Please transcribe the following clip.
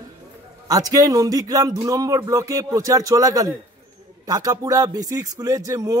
আজকে নন্দীগ্রাম 2 নম্বর ব্লকে প্রচার চলাকালীন টাকাপুরা বেসিক স্কুলের যে মোড়।